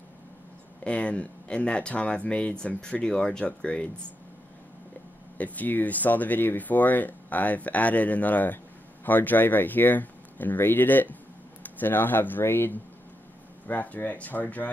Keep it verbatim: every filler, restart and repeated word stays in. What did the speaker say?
And in that time I've made some pretty large upgrades. If you saw the video before, I've added another hard drive right here and raided it. So now I have RAID Raptor X hard drive.